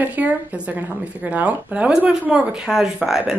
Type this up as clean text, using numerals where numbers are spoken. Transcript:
Here because they're gonna help me figure it out. But I was going for more of a cash vibe, and